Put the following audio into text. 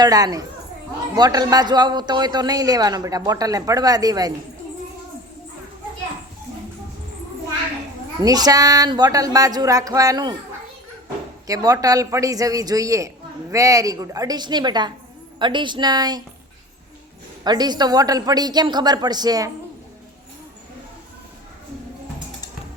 દડાને bottle બાજુ આવતો હોય તો નહીં લેવાનો બેટા, બોટલને પડવા દેવાની. નિશાન બોટલ બાજુ રાખવાનું કે બોટલ પડી જવી જોઈએ. Very good. અડીશ નહીં બેટા, અડીશ નહીં. અડીશ તો બોટલ પડી કેમ ખબર પડશે?